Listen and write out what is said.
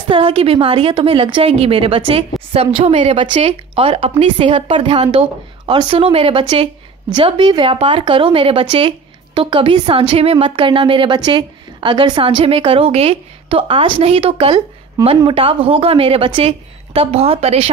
तरह की बीमारियां तुम्हें लग जाएंगी मेरे बच्चे। समझो मेरे बच्चे और अपनी सेहत पर ध्यान दो। और सुनो मेरे बच्चे, जब भी व्यापार करो मेरे बच्चे तो कभी सांझे में मत करना मेरे बच्चे। अगर सांझे में करोगे तो आज नहीं तो कल मन मुटाव होगा मेरे बच्चे, तब बहुत परेशान।